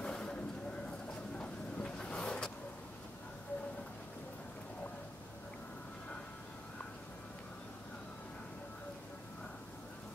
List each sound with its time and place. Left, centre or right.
0.0 s vehicle: centre